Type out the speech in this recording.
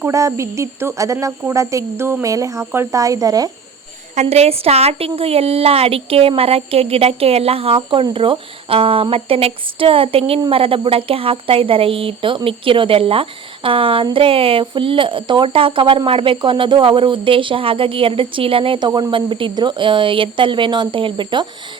ಕೂಡ ಬಿದ್ದಿತ್ತು, ಅದನ್ನು ಕೂಡ ತೆಗೆದು ಮೇಲೆ ಹಾಕೊಳ್ತಾ ಇದ್ದಾರೆ. ಅಂದರೆ ಸ್ಟಾರ್ಟಿಂಗ್ ಎಲ್ಲ ಅಡಿಕೆ ಮರಕ್ಕೆ ಗಿಡಕ್ಕೆ ಎಲ್ಲ ಹಾಕ್ಕೊಂಡ್ರು. ಮತ್ತು ನೆಕ್ಸ್ಟ್ ತೆಂಗಿನ ಮರದ ಬುಡಕ್ಕೆ ಹಾಕ್ತಾ ಇದ್ದಾರೆ ಈಟು ಮಿಕ್ಕಿರೋದೆಲ್ಲ. ಅಂದರೆ ಫುಲ್ ತೋಟ ಕವರ್ ಮಾಡಬೇಕು ಅನ್ನೋದು ಅವರ ಉದ್ದೇಶ. ಹಾಗಾಗಿ ಎರಡು ಚೀಲನೇ ತೊಗೊಂಡು ಬಂದುಬಿಟ್ಟಿದ್ರು, ಎತ್ತಲ್ವೇನೋ ಅಂತ ಹೇಳಿಬಿಟ್ಟು.